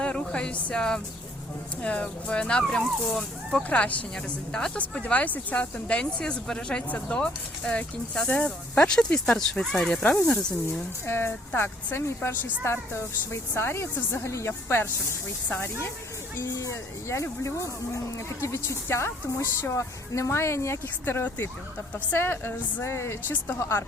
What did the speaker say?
Рухаюся в напрямку покращення результату. Сподіваюся, ця тенденція збережеться до кінця Це сезону. перший твій старт в Швейцарії, я правильно розумію? Так, це мій перший старт в Швейцарії. Це взагалі я вперше в Швейцарії. І я люблю такі відчуття, тому що немає ніяких стереотипів. Тобто все з чистого аркуша.